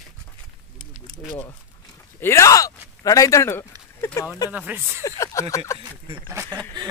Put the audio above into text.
ఇగో hero ready అవుతాడు. బాగున్నా friends.